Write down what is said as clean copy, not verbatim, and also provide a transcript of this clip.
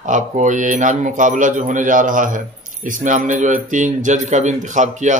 आपको ये इनामी मुकाबला जो होने जा रहा है, इसमें हमने जो है 3 जज का भी इंतखाब किया।